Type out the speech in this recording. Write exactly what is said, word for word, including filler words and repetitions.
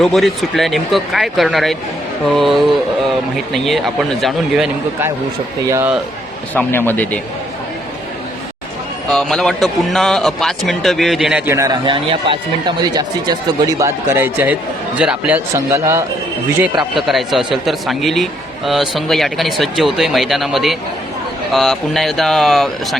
बरोबरीत सुटलाय. नेमकं काय करणार आहेत अ, अ, माहीत नाही आहे. आपण जाणून घेऊया नेमकं काय होऊ शकतं या सामन्यामध्ये ते. अ, मला वाटतं पुन्हा पाच मिनटं वेळ देण्यात येणार आहे आणि या पाच मिनिटामध्ये जास्तीत जास्त गडी बाद करायचे आहेत जर आपल्या संघाला विजय प्राप्त करायचा असेल तर. सांगेली अ, संघ या ठिकाणी सज्ज होतोय मैदानामध्ये. अ, पुन्हा एकदा. सांग.